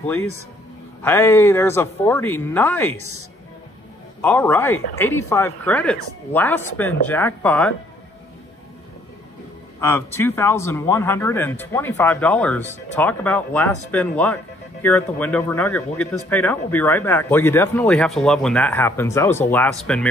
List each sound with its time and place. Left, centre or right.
0.2 s speech: left
1.0 s speech: centre
4.2 s speech: centre
9.8 s speech: centre